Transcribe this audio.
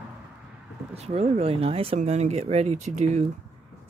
It's really, really nice. I'm going to get ready to do